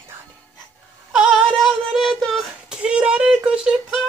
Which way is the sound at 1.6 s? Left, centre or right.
Centre.